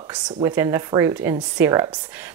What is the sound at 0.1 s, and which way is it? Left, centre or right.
Speech, centre.